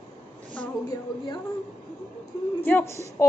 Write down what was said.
हाँ, हो गया, हो गया। क्या?